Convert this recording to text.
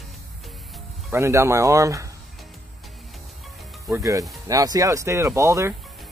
Running down my arm. We're good. Now, see how it stayed in a ball there?